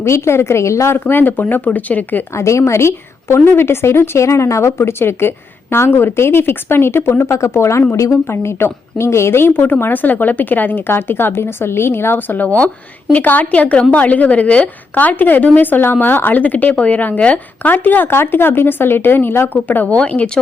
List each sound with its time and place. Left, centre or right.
0.0 s a woman's voice: left
0.9 s a woman's voice: left
2.3 s a woman's voice: left
4.9 s a woman's voice: left
7.9 s a woman's voice: left
19.5 s a woman's voice: left
20.0 s a woman's voice: left